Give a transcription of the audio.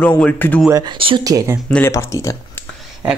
quel più 2 si ottiene nelle partite.